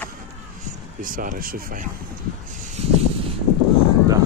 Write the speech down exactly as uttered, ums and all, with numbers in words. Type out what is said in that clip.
Disoare și fain. Da.